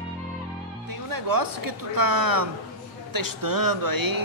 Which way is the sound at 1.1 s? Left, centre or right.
Right.